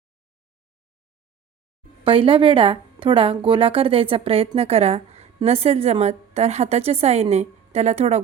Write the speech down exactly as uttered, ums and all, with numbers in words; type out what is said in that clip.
पहिला वेढा थोडा गोलाकार द्यायचा प्रयत्न करा, नसेल जमत तर हाताच्या साहाय्याने त्याला थोडा.